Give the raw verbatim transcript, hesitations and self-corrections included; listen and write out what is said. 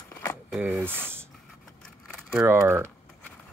is there are.